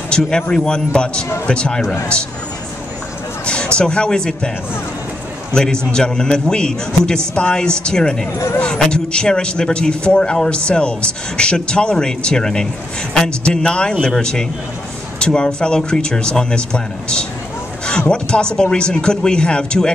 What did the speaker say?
to everyone but the tyrant. So how is it then, ladies and gentlemen, that we who despise tyranny and who cherish liberty for ourselves should tolerate tyranny and deny liberty to our fellow creatures on this planet? What possible reason could we have to